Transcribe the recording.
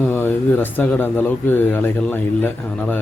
இது ரஸ்தா கடை அந்த அளவுக்கு அலைகள்லாம் இல்லை. அதனால்.